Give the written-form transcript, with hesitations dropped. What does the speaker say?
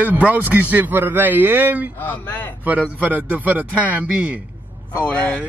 This broski shit for the day, you hear me? I'm mad. For the time being. For that.